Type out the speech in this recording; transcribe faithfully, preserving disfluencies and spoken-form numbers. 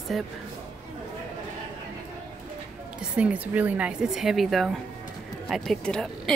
Sip. This thing is really nice. It's heavy though. I picked it up.